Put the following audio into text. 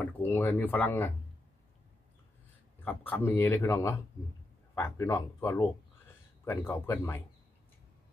กรุงนี่ฝรั่งอะ ครับ คำอย่างนี้เลยพี่น้องเนาะ ฝากพี่น้องทั่วโลก เพื่อนเก่าเพื่อนใหม่